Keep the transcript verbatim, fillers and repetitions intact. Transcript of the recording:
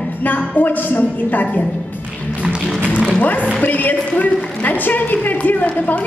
На очном этапе. Вас приветствует начальник отдела дополнительного.